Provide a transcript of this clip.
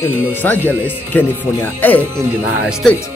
In Los Angeles, California, in the United States.